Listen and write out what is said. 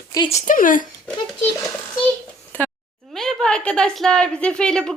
Geçti mi? Geçti. Merhaba arkadaşlar. Biz Efe ile bugün